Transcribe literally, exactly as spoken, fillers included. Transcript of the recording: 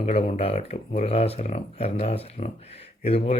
மங்களம் உண்டாகட்டும். முருகாசரணம், கந்தாசரணம். இதுபோல்.